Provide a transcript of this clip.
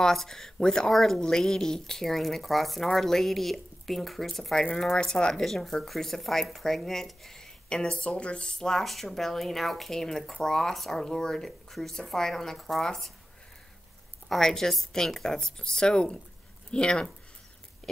With Our Lady carrying the cross and Our Lady being crucified. Remember, I saw that vision of her crucified pregnant, and the soldiers slashed her belly and out came the cross, our Lord crucified on the cross. I just think that's so, you know,